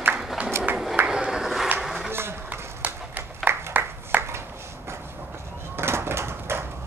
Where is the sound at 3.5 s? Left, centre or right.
Right.